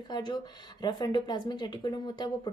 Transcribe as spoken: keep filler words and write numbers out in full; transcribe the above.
प्रकार जो rough endoplasmic reticulum होता है वो।